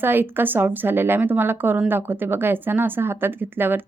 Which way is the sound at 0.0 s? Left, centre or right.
Right.